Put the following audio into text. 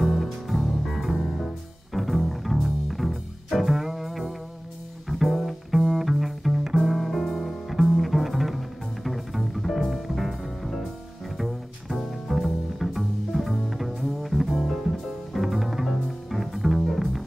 (no speech)